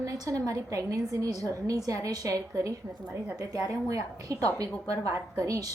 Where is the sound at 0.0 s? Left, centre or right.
Right.